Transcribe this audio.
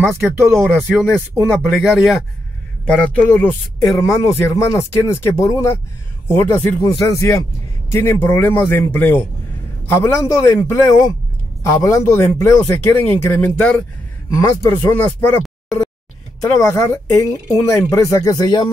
Más que todo oraciones, una plegaria para todos los hermanos y hermanas quienes que por una u otra circunstancia tienen problemas de empleo. Hablando de empleo, se quieren incrementar más personas para poder trabajar en una empresa que se llama.